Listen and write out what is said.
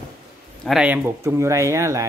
Ở đây em buộc chung vô đây á, là.